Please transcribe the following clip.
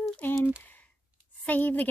And save the